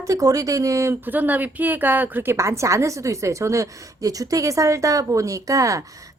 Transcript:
거래되는 부전납입 피해가 그렇게 많지 않을 수도 있어요. 저는 이제 주택에 살다 보니까